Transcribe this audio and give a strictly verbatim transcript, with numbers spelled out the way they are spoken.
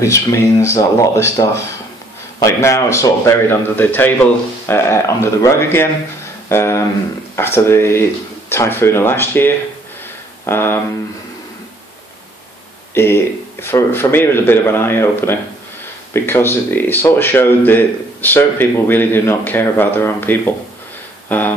Which means that a lot of the stuff, like now it's sort of buried under the table, uh, uh, under the rug again, um, after the typhoon of last year. Um, it, for, for me it was a bit of an eye-opener, because it, it sort of showed that certain people really do not care about their own people. Um,